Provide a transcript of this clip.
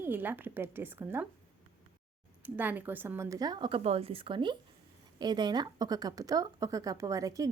ఇలా ప్రిపేర్ చేసుకుందాం. దానికోసం ముందుగా ఒక బౌల్ తీసుకొని ఏదైనా ఒక కప్పుతో ఒక కప్పు వరకు.